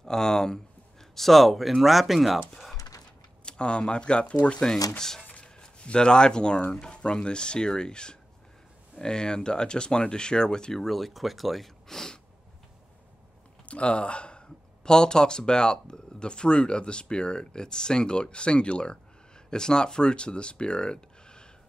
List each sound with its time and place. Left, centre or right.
0.0 s speech: centre
1.1 s speech: centre
3.4 s speech: left
4.6 s speech: left
5.9 s speech: left
10.7 s speech: centre
13.7 s speech: left